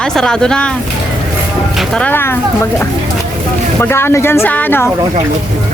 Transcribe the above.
Ay, sarado na. O, tara na. Mag-ano dyan sa ano.